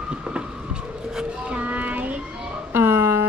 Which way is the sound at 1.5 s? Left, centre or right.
Right.